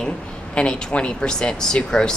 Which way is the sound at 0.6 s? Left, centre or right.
Centre.